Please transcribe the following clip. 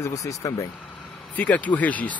Vocês também. Fica aqui o registro.